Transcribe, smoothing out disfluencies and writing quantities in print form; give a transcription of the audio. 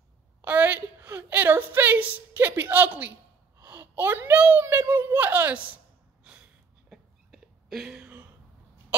All right? And our face can't be ugly, or no men will want us.